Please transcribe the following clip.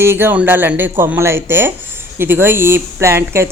ఉండాలండి కొమ్మలు అయితే. ఇదిగో ఈ ప్లాంట్కి అయితే.